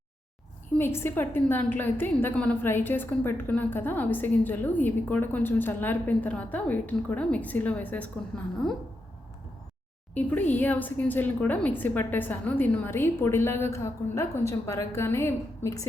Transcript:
ఈ మిక్సీ పట్టిన దాంట్లో అయితే ఇందాక మనం ఫ్రై చేసుకుని పెట్టుకున్నాం కదా అవిసె గింజలు, ఇవి కూడా కొంచెం చల్లారిపోయిన తర్వాత వీటిని కూడా మిక్సీలో వేసేసుకుంటున్నాను. ఇప్పుడు ఈ అవిసె గింజల్ని కూడా మిక్సీ పట్టేశాను. దీన్ని మరీ పొడిలాగా కాకుండా కొంచెం బరగ్గానే మిక్సీ.